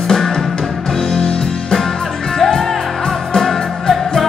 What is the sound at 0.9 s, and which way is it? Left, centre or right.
Music, centre.